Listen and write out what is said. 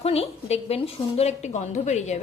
তখনই দেখবেন সুন্দর একটি গন্ধ বেরিয়ে যাবে।